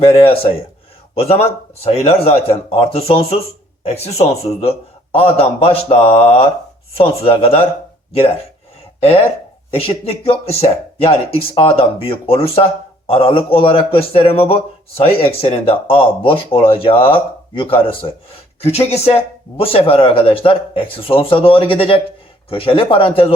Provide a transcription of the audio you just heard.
Ve reel sayı. O zaman sayılar zaten artı sonsuz, eksi sonsuzdu. A'dan başlar, sonsuza kadar girer. Eğer eşitlik yok ise, yani x A'dan büyük olursa aralık olarak gösterimi bu. Sayı ekseninde A boş olacak yukarısı. Küçük ise bu sefer arkadaşlar eksi sonsuza doğru gidecek. Köşeli parantez.